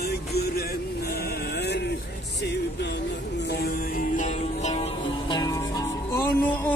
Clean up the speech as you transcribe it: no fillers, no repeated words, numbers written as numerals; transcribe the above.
Görenler sevdalanıyor. Onu.